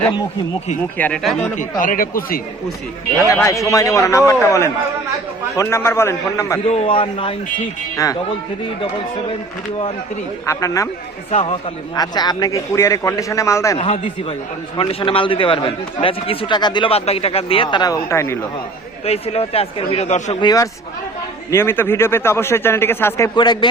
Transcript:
মুখী মুখী। মুখী। আর এটা? মুখী। আর এটা কুচি। কুচি। আচ্ছা ভাই, সময় নেবো না, নাম্বারটা বলেন, ফোন নাম্বার বলেন, ফোন নাম্বার। 01963377313। আপনার নাম? ইসা হক আলী। আচ্ছা, আপনি কি কুরিয়ারে কন্ডিশনে মাল দেন? হ্যাঁ, দিছি ভাই। কন্ডিশনে মাল দিতে পারবেন। আচ্ছা, কিছু টাকা দিল, বাদ বাকি টাকা দিয়ে তারা উঠায় নিল। তো এই ছিল হচ্ছে আজকের ভিডিও। দর্শক ভিউয়ার্স, নিয়মিত ভিডিও পেতে অবশ্যই চ্যানেলটিকে সাবস্ক্রাইব করে রাখবেন।